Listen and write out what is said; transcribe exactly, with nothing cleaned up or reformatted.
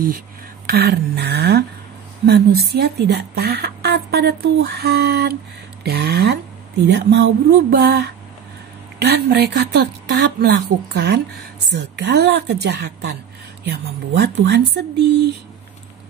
Karena manusia tidak taat pada Tuhan dan tidak mau berubah. Dan mereka tetap melakukan segala kejahatan yang membuat Tuhan sedih.